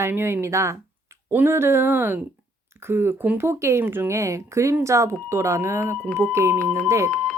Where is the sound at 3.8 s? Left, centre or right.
Right.